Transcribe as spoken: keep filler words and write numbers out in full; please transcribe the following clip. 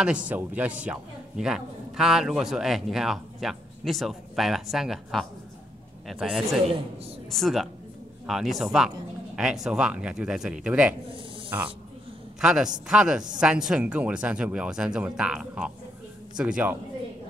的手比较小，你看他如果说，哎，你看啊，这样，你手摆吧，三个，好，哎，摆在这里，四个，好，你手放，哎，手放，你看就在这里，对不对？啊，他的他的三寸跟我的三寸不一样，我三寸这么大了，哈，这个叫。